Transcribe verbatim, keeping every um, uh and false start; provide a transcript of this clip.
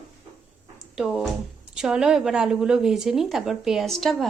তো চলো এবার আলুগুলো ভেজে নিই, তারপর পেঁয়াজটা।